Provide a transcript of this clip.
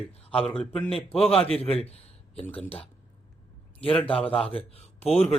அவர்கள் பின்னே போகாதீர்கள் என்கின்றார். இரண்டாவதாக, போர்கள்.